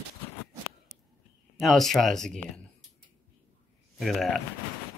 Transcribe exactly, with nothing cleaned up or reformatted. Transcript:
Now let's try this again. Look at that.